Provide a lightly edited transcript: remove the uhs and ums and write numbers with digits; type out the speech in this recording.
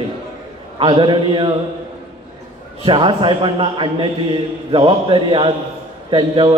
आदरणीय शहा साहेबांना आणण्याची जबाबदारी आज त्यांच्यावर.